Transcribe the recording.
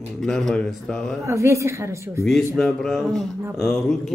Нормально стало. А вес хорошо. Вес набрал, Набрал. Руки.